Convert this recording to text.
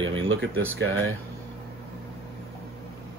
I mean, look at this guy.